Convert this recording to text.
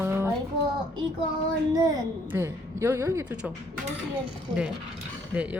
아, 이거는 네, 여기 두죠. 여기에 둬요. 네. 네.